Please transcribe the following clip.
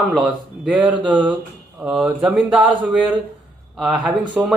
Laws. There the zamindars were having so much.